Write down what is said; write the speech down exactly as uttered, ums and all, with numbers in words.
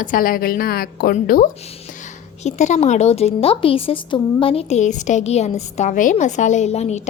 ಮಸಾಲೆಗಳನ್ನ ಹಾಕ್ಕೊಂಡು ಈ ಥರ ಮಾಡೋದ್ರಿಂದ ಪೀಸಸ್ ತುಂಬಾ ಟೇಸ್ಟಾಗಿ ಅನ್ನಿಸ್ತವೆ. ಮಸಾಲೆ ಎಲ್ಲ ನೀಟಾಗಿ.